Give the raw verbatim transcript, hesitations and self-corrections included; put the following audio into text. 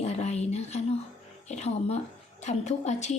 อะไรนะคะเนาะเห็ดหอมอะทำทุกอาชีพ